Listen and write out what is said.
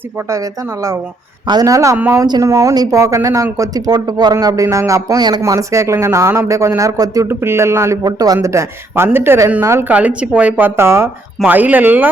போட்டாவே தான் நல்லாவும். அதனால அம்மாவும் சின்னம்மாவும் நீ போக்கன்னு நாங்கள் கொத்தி போட்டு போகிறோங்க அப்படின்னாங்க. அப்போ எனக்கு மனசு கேட்கலங்க. நானும் அப்படியே கொஞ்ச நேரம் கொத்தி விட்டு பில்லெல்லாம் அள்ளி போட்டு வந்துட்டேன். வந்துட்டு 2 நாள் கழித்து போய் பார்த்தா மயிலெல்லாம்.